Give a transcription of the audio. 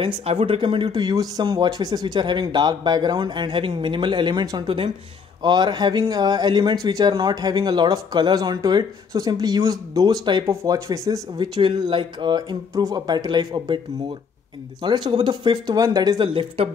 I would recommend you to use some watch faces which are having dark background and having minimal elements onto them, or having elements which are not having a lot of colors onto it. So simply use those type of watch faces which will improve a battery life a bit more in this. Now let's talk about the fifth one, that is the LiftUp